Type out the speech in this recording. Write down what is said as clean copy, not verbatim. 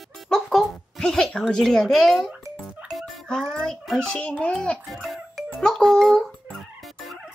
もっこ。はいはい、青汁やで。はーい、おいしいね。もこ。